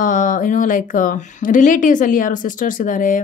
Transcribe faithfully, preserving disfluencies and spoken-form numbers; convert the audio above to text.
ಏನೋ ಲೈಕ್ ರಿಲೇಟಿವ್ಸಲ್ಲಿ ಯಾರೋ ಸಿಸ್ಟರ್ಸ್ ಇದ್ದಾರೆ.